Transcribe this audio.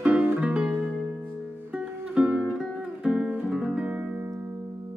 (no speech)